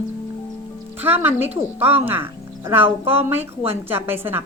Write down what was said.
ถ้ามันไม่ถูกต้องอ่ะ เราก็ไม่ควรจะไปสนับ